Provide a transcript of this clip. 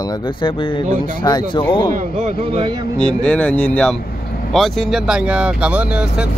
Các sếp đứng sai chỗ. Nhìn thế là nhìn nhầm. Thôi xin chân thành cảm ơn sếp.